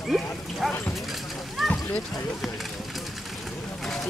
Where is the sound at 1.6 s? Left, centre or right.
Centre.